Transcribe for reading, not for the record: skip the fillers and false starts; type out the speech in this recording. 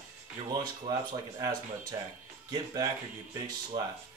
Your lungs collapse like an asthma attack. Get back or you big slap.